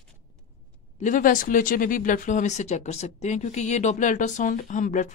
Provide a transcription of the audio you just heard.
liver vasculature में भी blood flow हम इससे चेक कर सकते हैं, क्योंकि ये डॉपलर अल्ट्रासाउंड हम ब्लड